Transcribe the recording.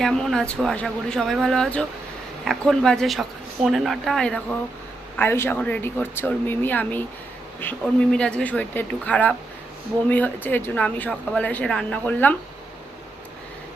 কেমন আছো? আশা করি সবাই ভালো আছো। এখন বাজে সকাল 8:45। এই দেখো আয়ুষ এখন রেডি করছে ওর মিমি। আমি ওর মিমির আজকে শরীরটা একটু খারাপ, বমি হয়েছে, এর জন্য আমি সকালবেলা এসে রান্না করলাম।